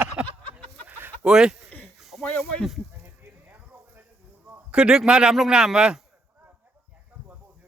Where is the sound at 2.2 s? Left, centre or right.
Centre.